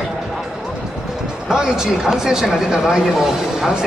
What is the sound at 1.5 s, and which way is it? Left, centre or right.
Speech, centre.